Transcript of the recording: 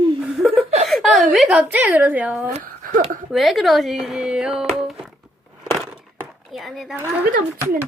아, 왜 갑자기 그러세요? 왜 그러시지요? 이 안에다가 여기다 붙이면.